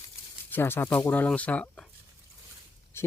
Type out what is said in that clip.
Isasapaw ko na lang sa.